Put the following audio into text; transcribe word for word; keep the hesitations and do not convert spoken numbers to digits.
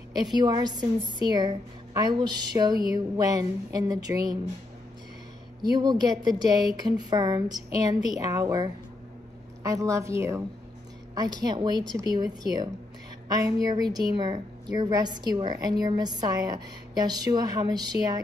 If you are sincere, I will show you when in the dream. You will get the day confirmed and the hour. I love you. I can't wait to be with you. I am your Redeemer, your Rescuer, and your Messiah, Yeshua HaMashiach.